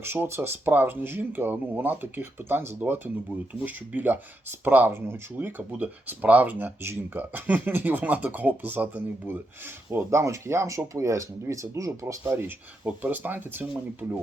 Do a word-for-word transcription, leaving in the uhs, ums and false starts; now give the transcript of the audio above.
Якщо це справжня жінка, ну, вона таких питань задавати не буде, тому що біля справжнього чоловіка буде справжня жінка. І вона такого писати не буде. От, дамочки, я вам що поясню. Дивіться, дуже проста річ. От перестаньте цим маніпулювати.